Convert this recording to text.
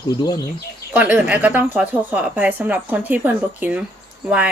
Good one, huh? ก่อนอื่นไอก็ต้องขอโทษขออภัยสำหรับคนที่เพิ่นบ่กินไวน์.